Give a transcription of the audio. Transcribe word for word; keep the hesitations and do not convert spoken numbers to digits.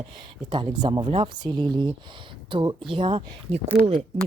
Віталік замовляв ці лілії, то я ніколи.